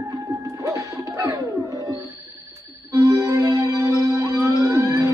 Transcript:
(no speech)